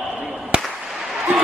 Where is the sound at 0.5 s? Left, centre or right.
Right.